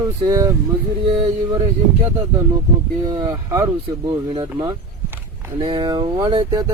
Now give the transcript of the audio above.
છે મજૂરી એ વર્ષ એમ કહેતા હતા લોકો કે સારું છે બહુ વિનાટમાં અને વાણે તે.